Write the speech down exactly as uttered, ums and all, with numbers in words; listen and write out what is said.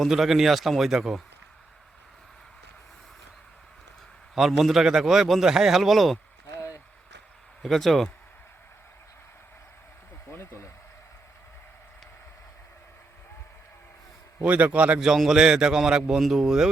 বন্ধুটাকে নিয়ে আসলাম, ওই দেখো আমার বন্ধুটাকে দেখো। ওই বন্ধু, হ্যাঁ হ্যালো বলো, দেখেছো? ফোনই তোলে। ওই দেখো আর এক জঙ্গলে দেখো আমার এক বন্ধু।